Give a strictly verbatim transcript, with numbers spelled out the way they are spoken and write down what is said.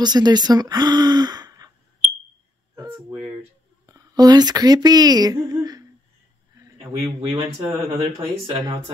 And there's some. That's weird. Oh, that's creepy. And we we went to another place and outside.